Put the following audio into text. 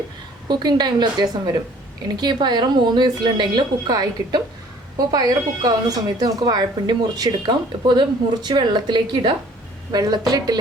Cooking ടൈമിൽ വ്യത്യാസം വരും. എനിക്ക് ഈ പയർ 3 വിസിലുണ്ടെങ്കിൽ കുക്കായി കിട്ടും. അപ്പോൾ പയർ കുക്കാവുന്ന സമയത്ത് നമുക്ക് വാഴപ്പിണ്ടി മുറിച്ചെടുക്കാം. ഇപ്പോൾ ഇത് മുറിച്ച് വെള്ളത്തിലേക്ക് ഇടാം. വെള്ളത്തിലിട്ടില്ല.